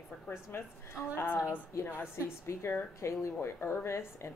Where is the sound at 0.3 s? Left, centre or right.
Left.